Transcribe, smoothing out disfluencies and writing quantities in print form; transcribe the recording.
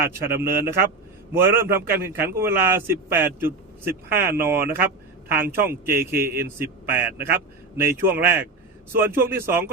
ชดำเนินนะครับ มวยเริ่มทำการแข่งขันก็เวลา 18.15 น นะครับ ทางช่อง JKN 18 นะครับ ในช่วงแรก ส่วนช่วงที่ 2 ก็